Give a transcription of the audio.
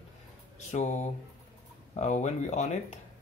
So when we on it,